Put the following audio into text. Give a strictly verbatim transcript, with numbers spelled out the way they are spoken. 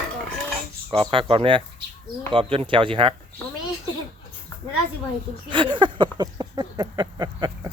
กรอบแน่ กรอบคักกรอบเนี่ยกรอบจนแขวสิหัก บ่มี เดี๋ยวเราสิบ่ให้กินฟรี